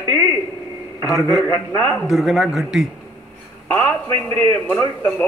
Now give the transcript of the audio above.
और दुर्घटना दुर्घटना घटी। आत्म इंद्रिय मनोयुक्तम।